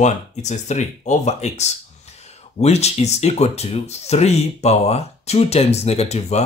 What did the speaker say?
1, it's a 3 over x, which is equal to 3 power 2 times negative